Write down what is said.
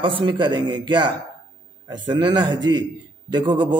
आपस में करेंगे क्या? ऐसा नहीं ना है जी। देखो कि।